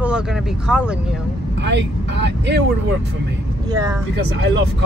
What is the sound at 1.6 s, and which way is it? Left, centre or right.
Speech, right.